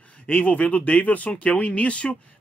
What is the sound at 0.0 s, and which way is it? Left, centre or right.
Speech, left.